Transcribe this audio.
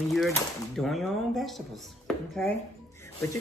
You're doing your own vegetables, okay? But you